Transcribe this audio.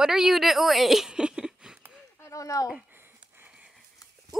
What are you doing? I don't know.